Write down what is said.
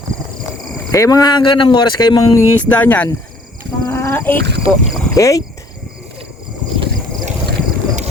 Eh, mga hanggang ng oras kayo mangingisda niyan? Mga 8 po. 8?